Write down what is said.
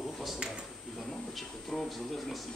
Послати Іванова чи Петрова, в залежності.